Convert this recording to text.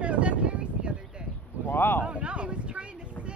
Gary's the other day. Wow. Oh no. He was trying to sit.